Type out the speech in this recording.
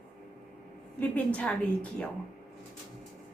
ริบบิ้นชาลีเขียว